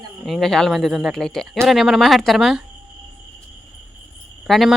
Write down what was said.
ఇంకా చాలా మంది ఉంది అట్లయితే. ఎవరైనా ఏమైనా మాట్లాడతారమ్మా? ప్రాణిమా?